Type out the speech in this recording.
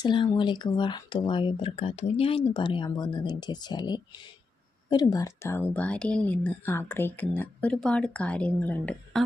അസ്സലാമു അലൈക്കും വറഹ്മത്തുള്ളാഹി വബറകാതുഹു. ഞാൻ ഇന്ന് പറയാൻ പോകുന്നതെന്ന് വെച്ചാൽ, ഒരു ഭർത്താവ് ഭാര്യയിൽ നിന്ന് ആഗ്രഹിക്കുന്ന ഒരുപാട് കാര്യങ്ങളുണ്ട്. ആ.